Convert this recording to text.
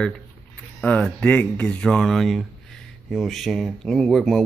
Dick gets drawn on you. You know what I'm saying? Let me work my